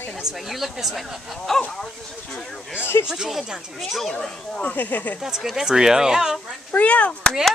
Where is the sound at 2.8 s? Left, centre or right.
Left.